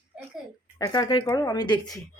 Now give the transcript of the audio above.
একা একাই করো, আমি দেখছি।